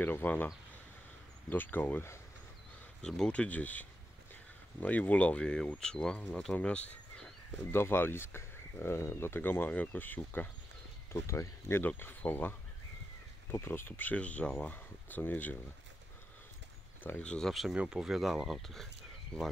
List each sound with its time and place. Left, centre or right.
0.0 s speech: left
1.5 s speech: left
3.0 s speech: centre
7.7 s speech: left
11.2 s speech: left
11.8 s speech: left
17.2 s speech: centre
17.5 s speech: centre